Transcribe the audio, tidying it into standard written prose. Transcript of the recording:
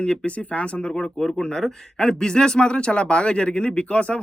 చెప్పేసి ఫ్యాన్స్ అందరూ కూడా కోరుకుంటున్నారు. కానీ బిజినెస్ మాత్రం చాలా బాగా జరిగింది because of.